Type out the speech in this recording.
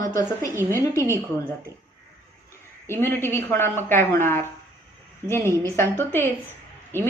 महत्त्वाचं तर immunity weak होऊन जाते. इम्युनिटी वीक होणार, मग काय होणार? जे नेहमी सांगतो तेच.